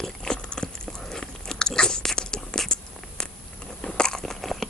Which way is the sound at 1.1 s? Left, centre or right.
Centre.